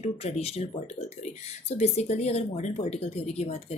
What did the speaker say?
To traditional political theory. So basically अगर modern political theory की बात करें।